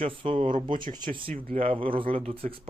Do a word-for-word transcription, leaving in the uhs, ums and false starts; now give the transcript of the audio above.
Часу робочих часів для розгляду цих справ.